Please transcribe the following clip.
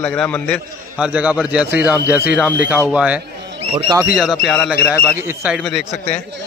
लग रहा है मंदिर, हर जगह पर जय श्री राम जय श्री राम लिखा हुआ है और काफ़ी ज़्यादा प्यारा लग रहा है। बाकी इस साइड में देख सकते हैं।